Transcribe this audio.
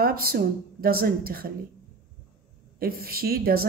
Up soon، doesn't تخلي. If she doesn't.